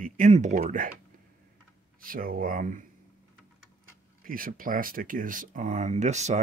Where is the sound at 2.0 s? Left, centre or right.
Right.